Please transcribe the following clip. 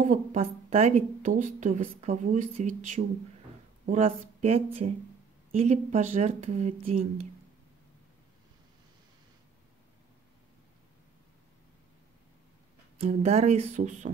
Поставить толстую восковую свечу у распятия или пожертвовать деньги в дар Иисусу.